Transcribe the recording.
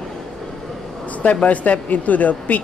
Step by step into the peak.